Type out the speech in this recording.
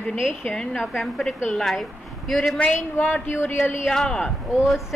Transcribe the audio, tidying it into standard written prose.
Imagination of empirical life, you remain what you really are, O.